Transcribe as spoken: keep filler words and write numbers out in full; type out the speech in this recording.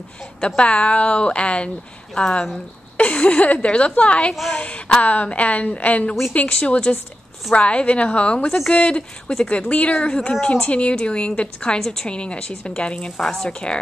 The bow and um, there's a fly. Um, and, and we think she will just thrive in a home with a good with a good leader who can continue doing the kinds of training that she's been getting in foster care.